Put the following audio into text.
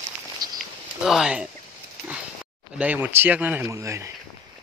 Rồi. Ở đây một chiếc nữa này mọi người này.